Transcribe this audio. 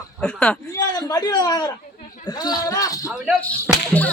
நீ அதை மடியில வாங்குற.